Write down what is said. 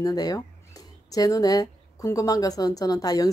있는데요. 제 눈에 궁금한 것은 저는 다.